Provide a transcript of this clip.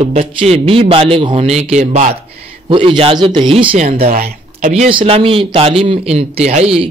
तो बच्चे भी बालिग होने के बाद वो इजाज़त ही से अंदर आए। अब ये इस्लामी तालीम इंतहाई।